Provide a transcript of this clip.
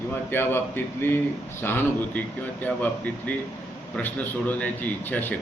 किंवा त्या बाबतीतली सहानुभूती किंवा त्या बाबतीतली प्रश्न सोडवण्याची इच्छाशक्ती.